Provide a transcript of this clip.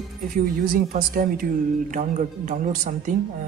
If you're using first time, it will download something.